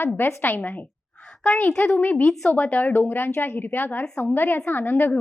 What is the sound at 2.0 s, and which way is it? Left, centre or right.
Speech, left.